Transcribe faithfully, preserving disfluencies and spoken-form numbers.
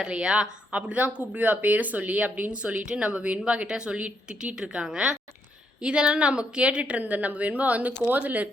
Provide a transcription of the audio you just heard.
இல்லையா, அப்படிதான் கூப்பிடுவா பேர் சொல்லி அப்படின்னு சொல்லிட்டு நம்ம வெண்பா கிட்ட சொல்லி திட்டிட்டு இருக்காங்க. இதெல்லாம் நம்ம கேட்டுட்டு இருந்த நம்ம வெண்பா வந்து கோவத்தில்.